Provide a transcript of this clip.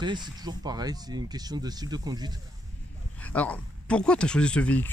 C'est toujours pareil, c'est une question de style de conduite. Alors, pourquoi tu as choisi ce véhicule?